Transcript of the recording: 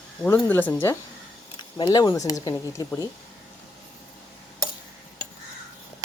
உளுந்தில் செஞ்ச வெள்ளை உளுந்து செஞ்சுருக்கேன் இன்றைக்கி இட்லி பொடி.